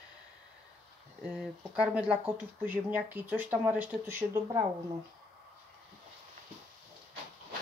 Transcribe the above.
Pokarmy dla kotów, po ziemniaki i coś tam, a resztę to się dobrało, no.